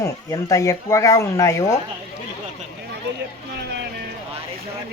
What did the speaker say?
ఎంత ఎక్కువగా ఉన్నాయో.